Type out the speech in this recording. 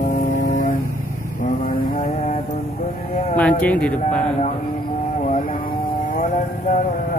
Mancing di depan.